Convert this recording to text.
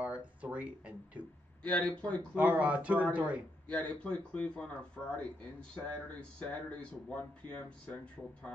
3-2. Yeah, they play Cleveland Or 2-3. Yeah, they play Cleveland on Friday and Saturday. Saturday's at 1 p.m. Central Time.